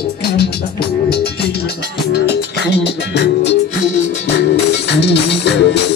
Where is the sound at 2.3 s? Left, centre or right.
Left.